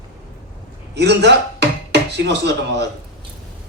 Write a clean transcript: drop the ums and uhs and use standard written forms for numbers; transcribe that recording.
இருந்தால் சினிமா சூதாட்டம் ஆகாது.